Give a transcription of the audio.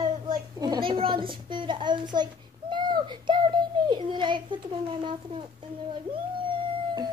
Like when they were on the spoon, I was like, no, don't eat me! And then I put them in my mouth, and they're like, mm.